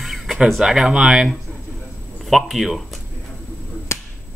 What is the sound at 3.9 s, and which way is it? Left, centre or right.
Whip, left.